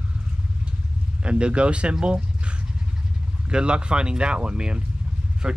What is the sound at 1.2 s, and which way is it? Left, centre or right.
Speech, right.